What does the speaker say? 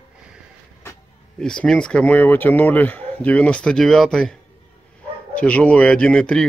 Из Минска мы его тянули 99-й. Тяжело, и 1.3.